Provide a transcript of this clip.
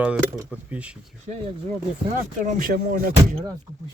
Підписчиків. Ще як зроблять трактором, ще можна якусь градку.